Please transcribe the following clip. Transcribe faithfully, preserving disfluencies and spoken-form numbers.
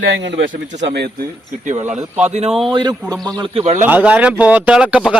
കണ്ട് വിഷമിച്ച സമയത്ത് കിട്ടിയ വെള്ളമാണ് ഇത്. പതിനായിരം കുടുംബങ്ങൾക്ക് വെള്ളം. അത് കാരണം പോത്തുകളൊക്കെ ഇപ്പൊ.